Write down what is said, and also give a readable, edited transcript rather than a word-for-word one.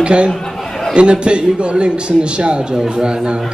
Okay? In the pit, you got Lynx and the Shower Gels right now.